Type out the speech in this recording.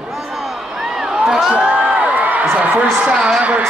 It's our first time ever.